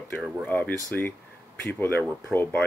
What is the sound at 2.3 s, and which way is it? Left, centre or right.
Speech, left.